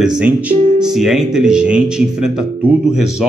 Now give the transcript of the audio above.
Presente, se é inteligente, enfrenta tudo, resolve.